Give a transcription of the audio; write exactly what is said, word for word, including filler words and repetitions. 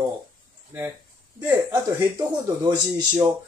う。ね。で、あとヘッドホンと同時にしよう。